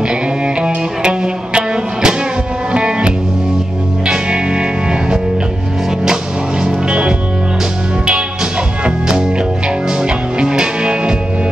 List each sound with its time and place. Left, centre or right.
0.1 s music: centre
6.6 s music: centre
8.8 s music: centre